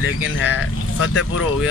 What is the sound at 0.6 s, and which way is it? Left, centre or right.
Speech, left.